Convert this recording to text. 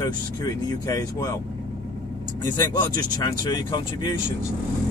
Social Security in the UK as well. You think, well, just transfer your contributions.